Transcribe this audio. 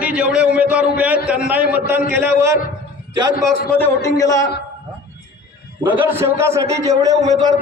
जेवढे उमेदवार उभे आहेत त्यांनाही मतदान केल्यावर त्याच बॉक्समध्ये वोटिंग केला. नगरसेवकासाठी जेवढे उमेदवार.